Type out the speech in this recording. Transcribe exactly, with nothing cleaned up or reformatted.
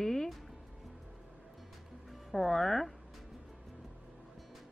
Three, four.